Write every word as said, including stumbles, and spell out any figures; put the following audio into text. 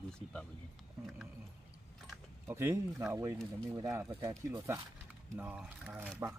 ดูสิปะ โอเคเนาะเว้ยนี่มีเวลาประชาที่โลสะเนาะบา